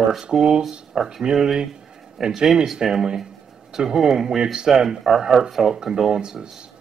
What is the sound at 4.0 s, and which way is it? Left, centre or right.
Speech, centre.